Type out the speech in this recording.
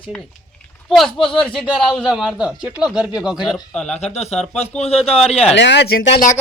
છે ને. 5-5 વર્ષે ઘર આવું છે મારે તો. કેટલો ઘર ભેગો કર્યો. અલાખર તો સરપંચ કોણ છે તમારે યાર? અલ્યા, ચિંતા ના.